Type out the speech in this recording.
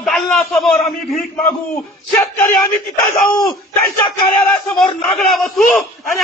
दालनासमोर आम्ही भीक मागू. शेतकरी आम्ही तिथे जाऊ, त्यांच्या कार्यालयासमोर नागडा बसू आणि.